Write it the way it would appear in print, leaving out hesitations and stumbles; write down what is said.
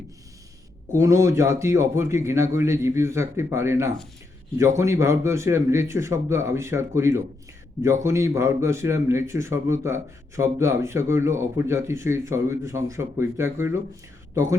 কোনো জাতি অপরকে ঘৃণা করিলে জীবিত থাকতে পারে না। যখনই ভারতবাসীরা ম্লেচ্ছ শব্দ আবিষ্কার করিল, যখনই ভারতবাসীরা ম্লেচ্ছ শব্দ আবিষ্কার করিল, অপর জাতির সহিত সর্ববিধ সংস্রব পরিত্যাগ করিল, তখন।